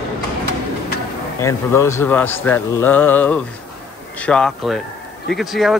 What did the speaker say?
And for those of us that love chocolate, you can see how